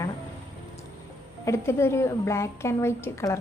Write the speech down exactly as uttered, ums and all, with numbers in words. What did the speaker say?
അടുത്തതൊരു black and white colour.